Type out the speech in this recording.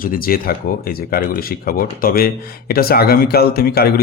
যদি যেয়ে থাকো, এই যে কারিগরি শিক্ষা বোর্ড, তবে এটা হচ্ছে আগামীকাল তুমি কারিগরি।